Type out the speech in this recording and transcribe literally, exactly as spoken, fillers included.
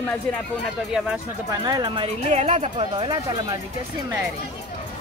Μαζί να πούμε να το διαβάσουμε το πανό. Έλα Μαριλή, ελάτε από εδώ, ελάτε όλα μαζί και εσύ Μέρη.